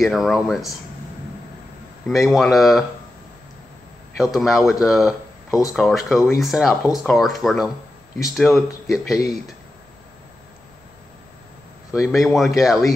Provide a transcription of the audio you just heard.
Get enrollments. You may want to help them out with the postcards, because when you send out postcards for them, you still get paid. So you may want to get at least